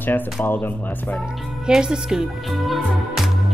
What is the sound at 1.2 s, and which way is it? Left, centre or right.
A woman's voice, centre.